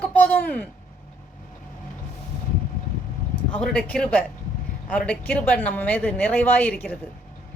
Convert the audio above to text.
போதும். அவருடைய கிருபை, அவருடைய கிருபை நம்ம மீது நிறைவாய் இருக்கிறது.